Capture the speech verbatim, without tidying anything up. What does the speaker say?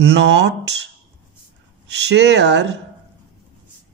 Not share.